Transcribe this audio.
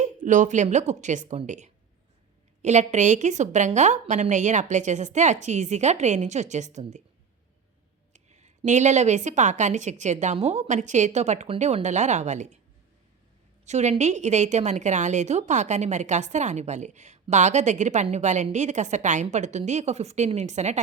లో ఫ్లేమ్లో కుక్ చేసుకోండి. ఇలా ట్రేకి శుభ్రంగా మనం నెయ్యిని అప్లై చేసేస్తే అచ్చు ఈజీగా ట్రే నుంచి వచ్చేస్తుంది. నీళ్ళలో వేసి పాకాన్ని చెక్ చేద్దాము. మనకి చేతితో పట్టుకుంటే ఉండలా రావాలి. చూడండి, ఇదైతే మనకి రాలేదు. పాకాన్ని మరి కాస్త రానివ్వాలి. బాగా దగ్గర పడినివ్వాలండి. ఇది కాస్త టైం పడుతుంది. ఒక 15 మినిట్స్ అయినా.